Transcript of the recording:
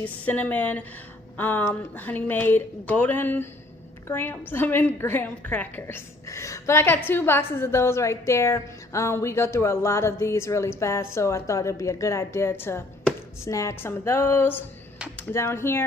Cinnamon Honey Maid Golden Grahams, I mean graham crackers. But I got two boxes of those right there. We go through a lot of these really fast, so I thought it'd be a good idea to snag some of those. Down here.